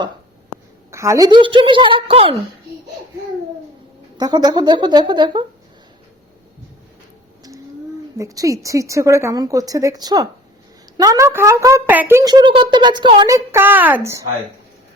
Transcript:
খালি দুষ্টুমি সারাক্ষণ। দেখো দেখো দেখো দেখো দেখো, দেখছো ইচ্ছে ইচ্ছে করে কেমন করছে দেখছো? না না, খাও খাও, প্যাকিং শুরু করতে হবে, আজকে অনেক কাজ। হাই।